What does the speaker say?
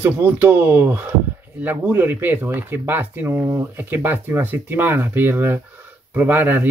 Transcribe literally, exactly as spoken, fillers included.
Questo punto l'augurio, ripeto, è che bastino, è che basti una settimana per provare a